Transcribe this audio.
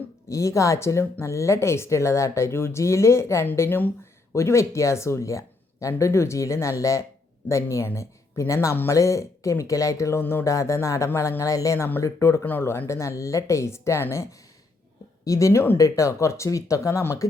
ഈ കാച്ചിലും നല്ല ടേസ്റ്റ് ഉള്ളതാട്ടോ. രുചിയിൽ രണ്ടിനും ഒരു വ്യത്യാസവും ഇല്ല. രണ്ടും രുചിയിൽ നല്ല തന്നെയാണ്. പിന്നെ നമ്മൾ കെമിക്കലായിട്ടുള്ള ഒന്നും ഇടാതെ നാടൻ വളങ്ങളല്ലേ നമ്മൾ ഇട്ട് കൊടുക്കണുള്ളൂ. അതുകൊണ്ട് നല്ല ടേസ്റ്റാണ്. ഇതിനും ഉണ്ട് കേട്ടോ കുറച്ച് വിത്തൊക്കെ നമുക്ക്.